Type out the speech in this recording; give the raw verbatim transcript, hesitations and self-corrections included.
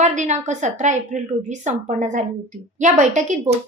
दिनांक सतरा एप्रिल रोजी संपन्न झाली होती. या बैठकीत बोलताना.